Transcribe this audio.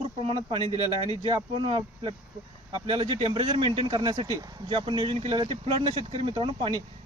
प्रमाणात पाणी दिलेलं आहे आणि जे आपण आपल्याला जे टेम्परेचर मेंटेन करण्यासाठी जे आपण नियोजन केलेलं आहे ते फ्लडनं शेतकरी मित्रांनो पाणी.